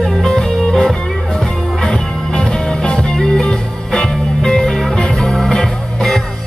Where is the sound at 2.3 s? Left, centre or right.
Left.